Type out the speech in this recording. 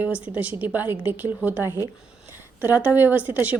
व्यवस्थित अशी ती बारीक देखील होत आहे. तर आता व्यवस्थित अशी.